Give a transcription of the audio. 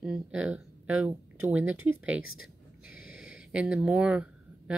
to win the toothpaste. And the more